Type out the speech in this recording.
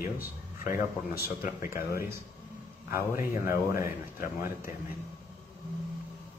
Dios, ruega por nosotros pecadores, ahora y en la hora de nuestra muerte. Amén.